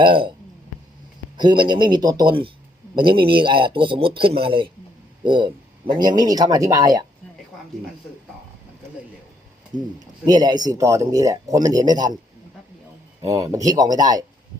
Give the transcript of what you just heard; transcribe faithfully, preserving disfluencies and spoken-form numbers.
เออ คือมันยังไม่มีตัวตน มันยังไม่มีไอ้ตัวสมมุติขึ้นมาเลย เออ มันยังไม่มีคำอธิบายอ่ะ ไอ้ความที่มันสืบต่อมันก็เลยเร็ว อืมนี่แหละไอ้สืบต่อตรงนี้แหละ คนมันเห็นไม่ทัน แป๊บเดียว เออมันพลิกออกไม่ได้